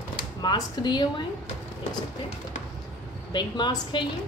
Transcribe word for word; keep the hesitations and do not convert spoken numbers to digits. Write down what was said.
Mask दिए हुए हैं, देख सकते हैं, बिग मास्क है ये।